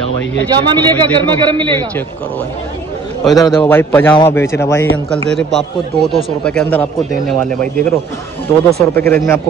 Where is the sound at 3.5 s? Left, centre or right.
Centre.